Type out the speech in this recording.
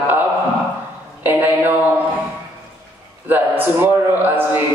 Up, and I know that tomorrow as we